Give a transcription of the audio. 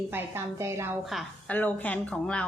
ไปตามใจเราค่ะสโลแกนของเรา